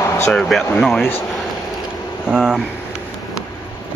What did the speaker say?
Sorry about the noise.